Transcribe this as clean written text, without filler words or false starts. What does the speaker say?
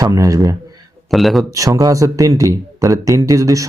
সামনে আসবে। তাহলে দেখো সংখ্যা আছে তিনটি, তাহলে তিনটি যদি